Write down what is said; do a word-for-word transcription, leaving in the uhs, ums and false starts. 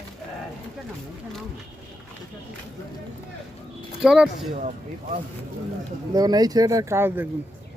চলো, দেখুন এই ছেলেটার কাজ দেখুন।